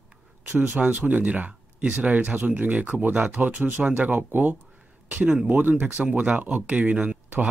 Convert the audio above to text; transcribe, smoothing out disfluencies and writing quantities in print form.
준수한 소년이라. 이스라엘 자손 중에 그보다 더 준수한 자가 없고 키는 모든 백성보다 어깨 위는 더.